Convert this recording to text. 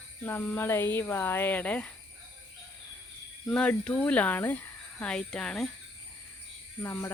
നമ്മളെ ഈ വാഴയുടെ നടുവിലാണ് ആയിട്ടാണ് നമ്മുടെ.